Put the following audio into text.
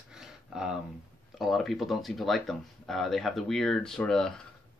A lot of people don't seem to like them. They have the weird sort of